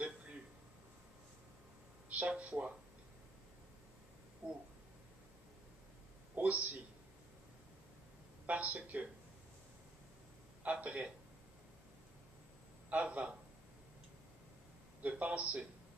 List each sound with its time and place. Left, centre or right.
2.0 s speech: right
4.4 s a sound: right
6.3 s a sound: right
8.5 s speech: right
10.6 s a man's voice: right
12.9 s a man's voice: right
15.0 s a man's voice: right